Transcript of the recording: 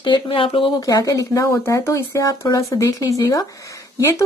State में आप लोगों को क्या क्या लिखना होता है, तो इसे आप थोड़ा सा देख लीजिएगा। ये तो।